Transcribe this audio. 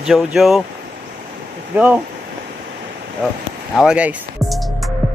Jojo. Let's go. Oh, awa guys.